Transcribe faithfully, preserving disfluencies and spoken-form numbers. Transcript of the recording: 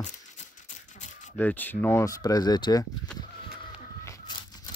Deci nouăsprezece.